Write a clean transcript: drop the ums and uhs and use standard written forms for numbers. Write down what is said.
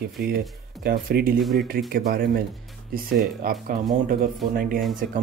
कि free delivery trick के बारे में, जिससे आपका अमाउंट अगर 499 से कम।